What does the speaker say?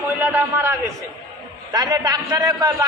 মহিলাটা মারা গেছে। তাহলে ডাক্তারে কয়।